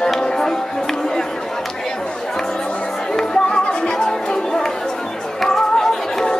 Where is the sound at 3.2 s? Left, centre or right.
Centre.